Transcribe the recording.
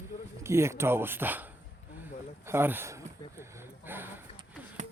কি একটা অবস্থা। আর।